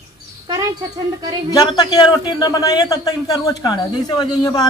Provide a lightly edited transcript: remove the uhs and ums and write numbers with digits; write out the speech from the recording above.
करें छछंद करे हैं। जब तक ये रोटी न बनाई है तब तक इनका रोज कांड है, जैसे वो जाइए बाहर।